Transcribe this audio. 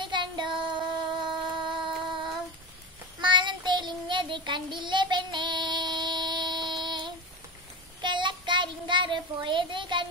കണ്ടോ, മാനം തെളിഞ്ഞത് കണ്ടില്ലേ പെണ്ണേ, കള്ളക്കരിങ്കാറ് പോയത്.